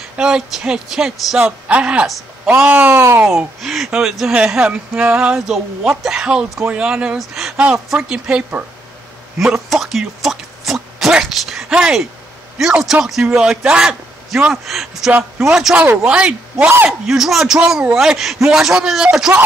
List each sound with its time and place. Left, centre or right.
0.2 s a man's voice: centre; by 3.0 s right
3.3 s a man's voice: centre